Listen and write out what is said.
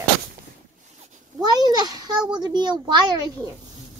Why in the hell would there be a wire in here?